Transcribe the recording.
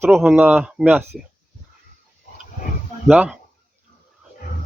Строго на м'ясі. Да?